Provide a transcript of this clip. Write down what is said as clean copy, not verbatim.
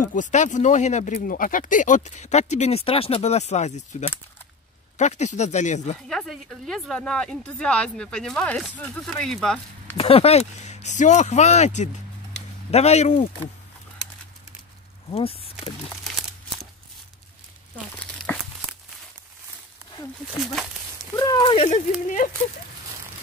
Руку, ставь ноги на бревно. А как ты, вот, как тебе не страшно было слазить сюда? Как ты сюда залезла? Я залезла на энтузиазме, понимаешь? Тут рыба. Давай, все, хватит. Давай руку. Господи. Так. Спасибо. Ура, я на земле.